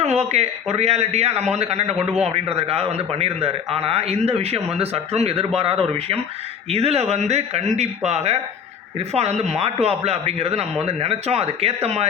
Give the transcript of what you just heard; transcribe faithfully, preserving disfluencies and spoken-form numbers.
Okay, ஒரு ரியாலிட்டியாக நம்ம வந்து கண்டென்ட்டை கொண்டு போவோம் அப்படின்றதுக்காக வந்து பண்ணியிருந்தார். ஆனால் இந்த விஷயம் வந்து சற்றும் எதிர்பாராத ஒரு விஷயம். இதில் வந்து கண்டிப்பாக இர்ஃபான் வந்து மாட்டுவாப்ல அப்படிங்கிறது நம்ம வந்து நினச்சோம். அதுக்கேற்ற மாதிரி.